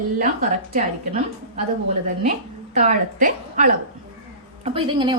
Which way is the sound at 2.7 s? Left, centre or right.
Centre.